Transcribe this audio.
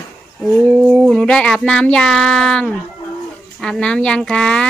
โอ้หนูได้อาบน้ำยัง อาบน้ำยังคะ?